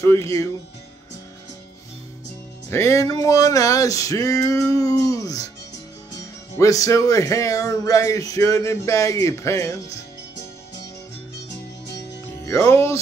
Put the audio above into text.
For you. In one-eye shoes, with silver hair and ragged shirt and baggy pants. The old